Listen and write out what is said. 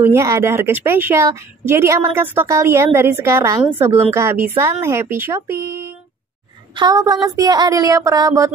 Tentunya ada harga spesial. Jadi amankan stok kalian dari sekarang sebelum kehabisan. Happy shopping! Halo pelanggan setia Adelia Perabot,